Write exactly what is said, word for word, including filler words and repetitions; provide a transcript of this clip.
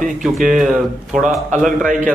क्योंकि थोड़ा अलग ट्राई किया।